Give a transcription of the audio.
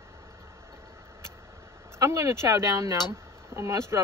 I'm gonna chow down now on my strawberry.